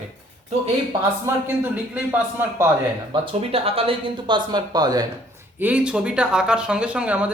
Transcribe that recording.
তো এই 5 মার্ক কিন্তু লিখলেই 5 মার্ক পাওয়া যায় না, বা ছবিটা আঁকালেই কিন্তু 5 মার্ক পাওয়া যায় না। এই ছবিটা আঁকার সঙ্গে সঙ্গে আমাদের।